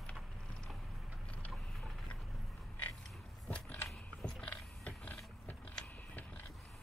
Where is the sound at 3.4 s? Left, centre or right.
Left.